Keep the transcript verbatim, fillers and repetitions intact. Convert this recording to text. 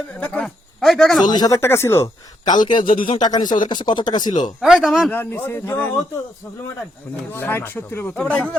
চল্লিশ হাজার টাকা ছিল। কালকে যে দুজন টাকা নিছে ওদের কাছে কত টাকা ছিল? ষাট সত্তরের মতো।